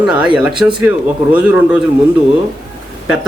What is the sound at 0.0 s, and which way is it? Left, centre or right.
Speech, centre.